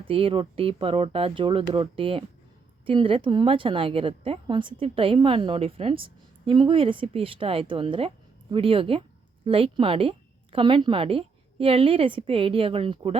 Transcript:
ರೊಟ್ಟಿ, ಪರೋಟ, ಜೋಳದ ರೊಟ್ಟಿ ತಿಂದರೆ ತುಂಬ ಚೆನ್ನಾಗಿರುತ್ತೆ. ಒಂದು ಸತಿ ಟ್ರೈ ಮಾಡಿ ನೋಡಿ ಫ್ರೆಂಡ್ಸ್. ನಿಮಗೂ ಈ ರೆಸಿಪಿ ಇಷ್ಟ ಆಯಿತು ಅಂದರೆ ವಿಡಿಯೋಗೆ ಲೈಕ್ ಮಾಡಿ, ಕಮೆಂಟ್ ಮಾಡಿ. ಈ ಹಳ್ಳಿ ರೆಸಿಪಿ ಐಡಿಯಾಗಳನ್ನ ಕೂಡ.